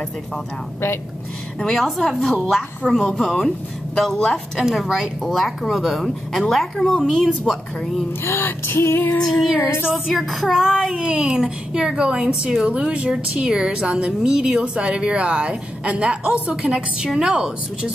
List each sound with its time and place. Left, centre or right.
1.8 s speech: centre
4.6 s a woman's voice: centre
7.5 s speech: centre
8.2 s music: left
9.2 s speech: centre
9.8 s speech: centre
11.1 s a woman's voice: centre